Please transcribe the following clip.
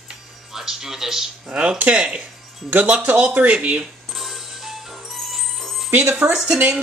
Let's do this. Okay. Good luck to all three of you. Be the first to name